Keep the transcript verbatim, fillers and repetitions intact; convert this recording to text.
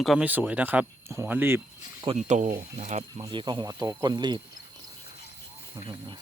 ก็ไม่สวยนะครับ หัวรีบก้นโตนะครับ บางทีก็หัวโตก้นรีบ